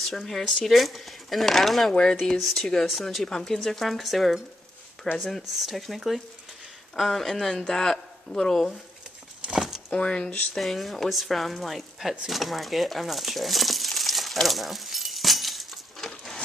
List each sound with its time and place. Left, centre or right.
0.0 s speech: centre
3.3 s speech: centre
9.5 s a sound: centre
9.9 s speech: left
10.5 s speech: centre
12.3 s coin: centre